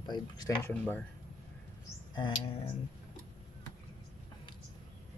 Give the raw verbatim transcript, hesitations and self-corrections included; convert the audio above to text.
Five extension bar. And.